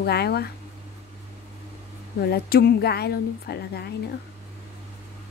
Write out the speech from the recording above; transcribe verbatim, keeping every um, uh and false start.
Gai quá. Rồi là chùm gai luôn, không phải là gai nữa.